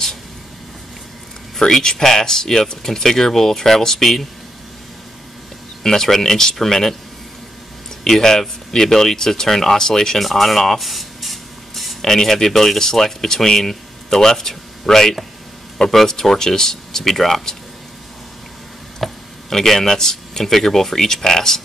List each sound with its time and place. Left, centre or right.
1.7 s speech: centre
5.9 s speech: centre
8.0 s speech: centre
10.2 s spray: centre
12.0 s speech: centre
19.0 s a sound: centre
19.6 s speech: centre